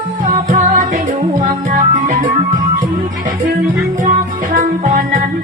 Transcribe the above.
พาใจหน่วงหนัก คิดถึงรักครั้งก่อนนั้น